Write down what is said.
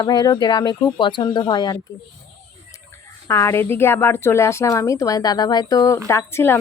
ভাইয়েরও গ্রামে খুব পছন্দ হয় আর কি। আর এদিকে আবার চলে আসলাম আমি, তোমার দাদাভাই তো ডাকছিলাম।